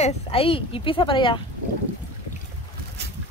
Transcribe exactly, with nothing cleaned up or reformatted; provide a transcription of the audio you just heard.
Ahí, y pisa para allá.